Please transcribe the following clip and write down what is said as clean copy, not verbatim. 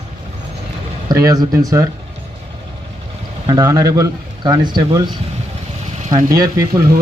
Riyazuddin sir, and honorable constables and dear people who